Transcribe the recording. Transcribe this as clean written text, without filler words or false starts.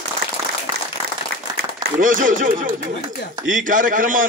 ఈరోజు ఈ కార్యక్రమాన్ని.